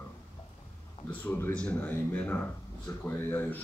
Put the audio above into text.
Da su određena imena za koje ja još